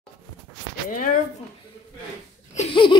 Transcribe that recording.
Careful.